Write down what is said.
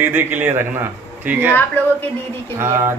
दीदी के लिए रखना, ठीक है? आप लोगों की दीदी के लिए। हाँ।